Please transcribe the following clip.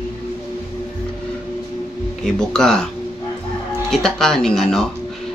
Kay buka. Kita ka ning ano?